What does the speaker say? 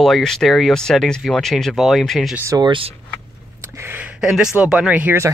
All your stereo settings if you want to change the volume, change the source. And this little button right here is our